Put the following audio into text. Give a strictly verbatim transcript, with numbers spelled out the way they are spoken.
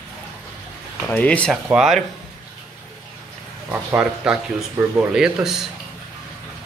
Para esse aquário. O aquário que tá aqui os borboletas.